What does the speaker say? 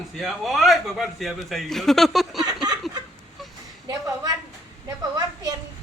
เสียโอ้ยประวันเสียไปใส่อีกแล้ว เดี๋ยวประวันเปลี่ยน.